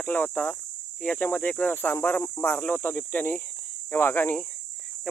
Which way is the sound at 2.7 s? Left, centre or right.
Left.